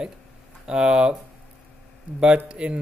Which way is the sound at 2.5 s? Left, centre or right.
Right.